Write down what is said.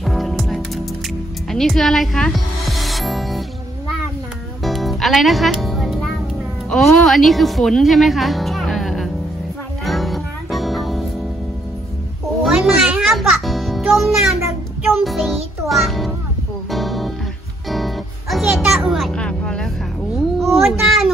อันนี้คืออะไรคะ ฝนล่าน้ำ อะไรนะคะ ฝนล่าน้ำ โอ้อันนี้คือฝนใช่ไหมคะ ฝนล่าน้ำต้องเอาโอ้ยไม้ครับอะจมน้ำแล้วจมสีตัว โอเคตาอวด พอแล้วค่ะโอ้ โอ้ตาหนู